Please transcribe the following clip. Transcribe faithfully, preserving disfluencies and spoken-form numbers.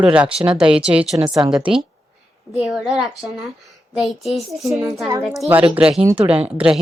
రక్షణ దయచేయుచున్న సంగతి దేవుడు రక్షణ దయచేస్తున్న సంగతి వారు గ్రహింతుడ గ్రహి.